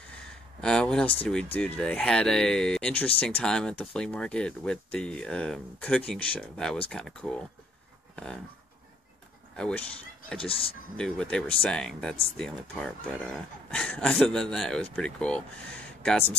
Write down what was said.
What else did we do today? Had a interesting time at the flea market with the cooking show. That was kind of cool. I wish I just knew what they were saying. That's the only part. But other than that, it was pretty cool. Got some